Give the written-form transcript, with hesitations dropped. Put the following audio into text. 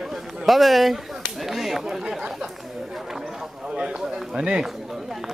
Bye bye. Ani.